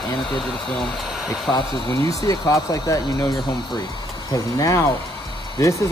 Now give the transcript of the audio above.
And at the edge of the film, it collapses. When you see it collapse like that, you know you're home free. Because now, this is